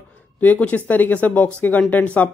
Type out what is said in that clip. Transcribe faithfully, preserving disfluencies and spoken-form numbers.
तो ये कुछ इस तरीके से बॉक्स के कंटेंट्स आप।